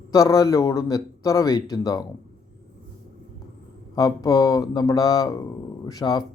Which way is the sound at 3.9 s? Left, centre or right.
Centre.